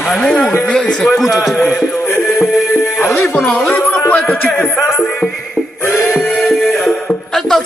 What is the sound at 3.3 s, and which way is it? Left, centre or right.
Speech, centre.